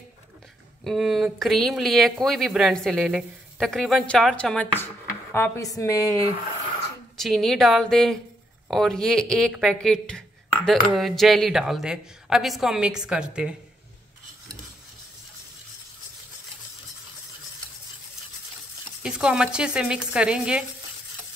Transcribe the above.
Cream लिए, कोई भी ब्रांड से ले ले, तकरीबन 4 चम्मच आप इसमें चीनी डाल दें और ये एक पैकेट जेली डाल दें। अब इसको हम मिक्स करते हैं। इसको हम अच्छे से मिक्स करेंगे।